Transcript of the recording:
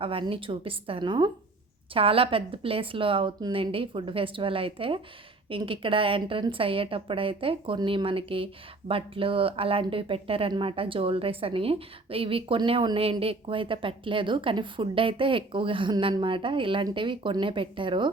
అవన్నీ చూపిస్తాను. చాలా పెద్ద ప్లేస్లో అవుతుందండి ఫుడ్ ఫెస్టివల్ అయితే. ఇంక ఇక్కడ ఎంట్రన్స్ అయ్యేటప్పుడు అయితే కొన్ని మనకి బట్టలు అలాంటివి పెట్టారనమాట, జ్యువెలరీస్ అని. ఇవి కొన్నే ఉన్నాయండి, ఎక్కువైతే పెట్టలేదు. కానీ ఫుడ్ అయితే ఎక్కువగా ఉందన్నమాట. ఇలాంటివి కొన్నే పెట్టారు.